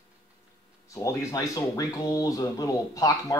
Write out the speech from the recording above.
So all these nice little wrinkles and little pock marks.